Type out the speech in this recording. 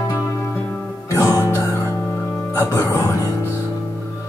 Петр обронит.